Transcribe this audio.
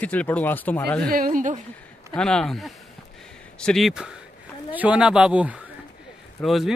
चल पड़ू आज तो महाराज, है ना। शरीफ सोना बाबू रोज भी।